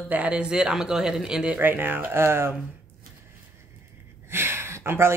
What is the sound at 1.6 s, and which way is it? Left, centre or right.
Speech, right.